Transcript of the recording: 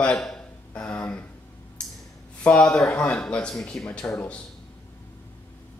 But Father Hunt lets me keep my turtles.